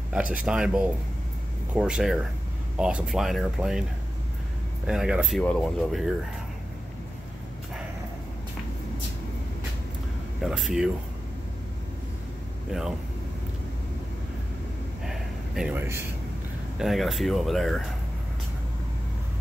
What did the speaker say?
That's a Steinbull Corsair. Awesome flying airplane. And I got a few other ones over here. Got a few, you know. Anyways, and I got a few over there.